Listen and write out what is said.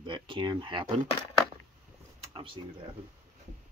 That can happen. I've seen it happen.